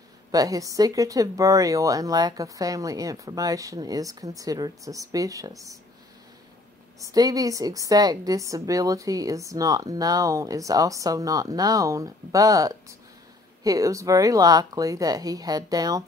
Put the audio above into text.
But his secretive burial and lack of family information is considered suspicious. Stevie's exact disability is also not known, but it was very likely that he had Down